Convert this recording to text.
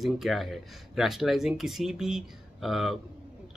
क्या है? रैशनलाइजिंग किसी भी